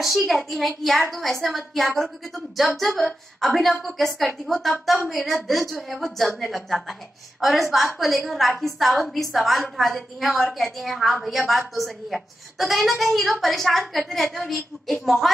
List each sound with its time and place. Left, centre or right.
0.0 s a woman's voice: centre